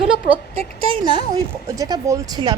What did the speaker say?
এগুলো প্রত্যেকটাই না, ওই যেটা বলছিলাম।